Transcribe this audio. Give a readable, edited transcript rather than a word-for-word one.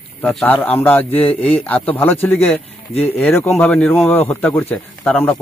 তা তার আমরা যে এই এত ভালো ছেলেকে যে এরকমভাবে নির্মমভাবে হত্যা করছে, তার আমরা।